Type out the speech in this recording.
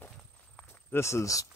This is